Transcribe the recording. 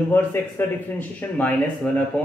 Inverse x का differentiation -1 upon.